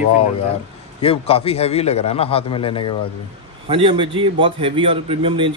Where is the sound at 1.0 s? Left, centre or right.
Centre.